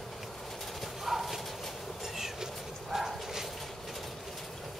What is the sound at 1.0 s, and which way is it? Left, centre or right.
Clip-clop, centre.